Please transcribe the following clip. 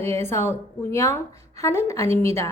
의해서 운영하는 아닙니다.